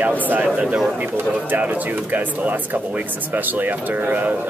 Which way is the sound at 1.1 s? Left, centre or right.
Right.